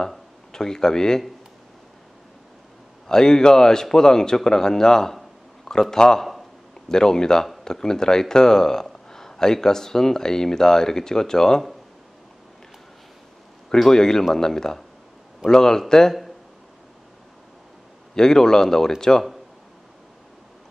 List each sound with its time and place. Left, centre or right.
0.5 s speech: centre
3.1 s speech: centre
13.7 s speech: centre
18.1 s speech: centre